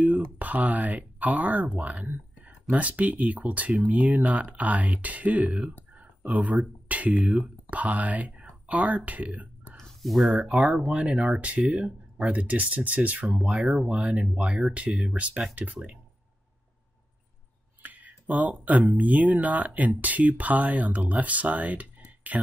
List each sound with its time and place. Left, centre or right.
0.0 s speech: right
5.9 s a sound: right
6.9 s speech: right
9.8 s a sound: centre
10.5 s speech: right
17.8 s speech: right